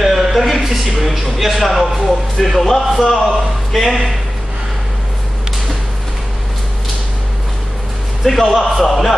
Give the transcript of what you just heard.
תרגיל בסיסי בווינג'ון, יש לנו ציקל לאפסאו, כן? ציקל לאפסאו.